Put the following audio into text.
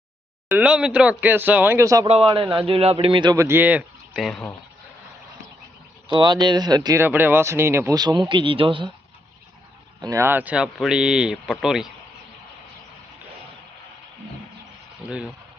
Hello મિત્રો, કે વાંગ્યો સાપડા વાળે ને આજુ આપણી મિત્રો બધી ભેહો. તો આજે અત્યારે આપણે વાસણીને ભૂસો મૂકી દીધો છે અને આ છે આપણી પટોરી, જોઈ લો.